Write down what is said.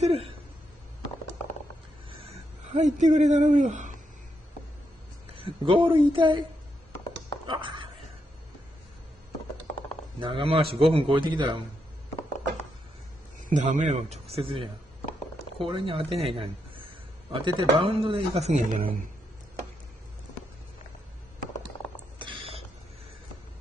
てる。入ってくれ、頼むよ。ゴール痛い。長回し5分超えてきたよ。ダメよ、直接じゃん。これに当てにゃいかん。当ててバウンドで生かすにゃいけない。